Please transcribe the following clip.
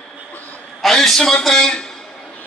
आयुष्य मंत्री.